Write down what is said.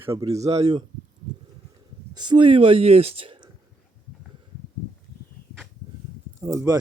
Обрізаю. Слива есть. От.